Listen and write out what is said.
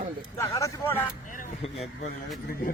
கடைசி போடா.